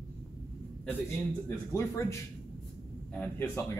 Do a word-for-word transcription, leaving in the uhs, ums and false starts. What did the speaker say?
At the end, there's a glue fridge, and here's something.